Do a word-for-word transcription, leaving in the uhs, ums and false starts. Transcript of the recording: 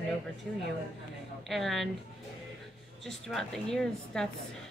Over to you. And just throughout the years, that's